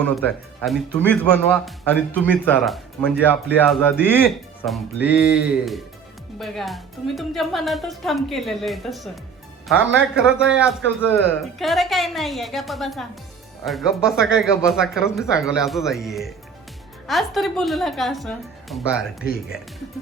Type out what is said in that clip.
बनवताय आणि तुम्हीच बनवा आणि तुम्हीच चारा, म्हणजे आपली आझादी संपली. बघा, तुम्ही तुमच्या मनातच ठाम केलेलं आहे तसं. ठाम नाही, खरंच आहे आजकालच. खरं काय नाहीये, गप्पा बसा. गप्प बसा काय गप्प बसा, खरंच मी सांगवले असंच आहे. आज तरी बोलू नका असं. बर, ठीक आहे.